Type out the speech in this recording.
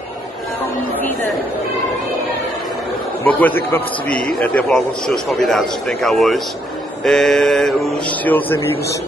Como vida. Uma coisa que me apercebi, até por alguns dos seus convidados que têm cá hoje, os seus amigos.